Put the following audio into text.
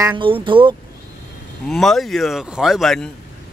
Đang uống thuốc mới vừa khỏi bệnh.